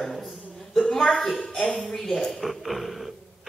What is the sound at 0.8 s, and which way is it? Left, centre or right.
Speech, centre.